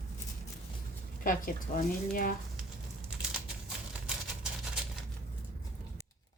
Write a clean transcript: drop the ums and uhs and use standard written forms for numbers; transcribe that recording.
Bir paket vanilya.